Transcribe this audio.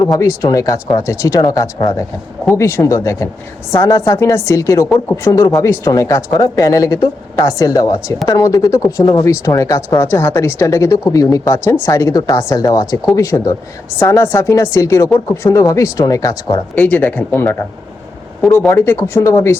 ভাবে স্টোনের কাজ করা আছে, ছিটানো কাজ করা দেখেন, খুবই সুন্দর দেখেন। সানা সাফিনা সিল্কের ওপর খুব সুন্দরভাবে স্টোনের কাজ করা, প্যানেলে কিন্তু টাসেল দেওয়া আছে। হাতার মধ্যে কিন্তু খুব সুন্দরভাবে স্টোনের কাজ করা আছে। হাতার স্টাইলটা কিন্তু খুব ইউনিক পাচ্ছেন, সাইডে কিন্তু টাসেল দেওয়া আছে, খুবই সুন্দর। সানা সাফিনা সিল্কের ওপর খুব সুন্দরভাবে স্টোনের কাজ করা। এই যে দেখেন ওড়নাটা, পুরো বডিতে খুব সুন্দরভাবে।